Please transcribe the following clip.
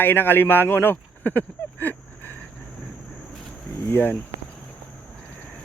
Ng alimango, no? Yan.